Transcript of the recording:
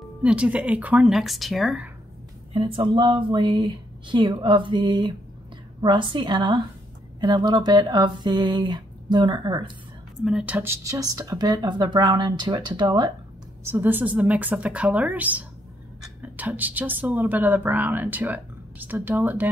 I'm going to do the acorn next here, and it's a lovely hue of the raw sienna and a little bit of the lunar earth. I'm going to touch just a bit of the brown into it to dull it. So this is the mix of the colors. I touch just a little bit of the brown into it, just to dull it down.